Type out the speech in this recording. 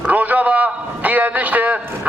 Rojava direniştir.